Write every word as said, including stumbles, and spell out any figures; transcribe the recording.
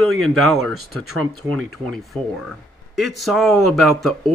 Billion dollars to Trump twenty twenty-four. It's all about the